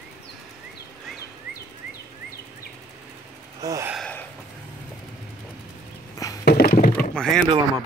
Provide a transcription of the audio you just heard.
Broke my handle on my